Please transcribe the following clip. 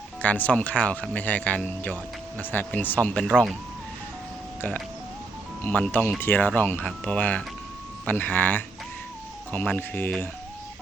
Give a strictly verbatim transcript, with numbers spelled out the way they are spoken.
การซ่อมข้าวครับไม่ใช่การหยอดลักษณะเป็นซ่อมเป็นร่อง ก็ มันต้องทีละร่องครับ เพราะว่า ปัญหา ของมันคือ